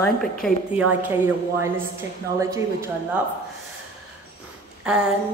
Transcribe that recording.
But keep the IKEA wireless technology, which I love. And